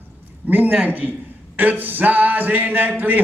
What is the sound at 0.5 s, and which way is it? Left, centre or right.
A man's voice, right.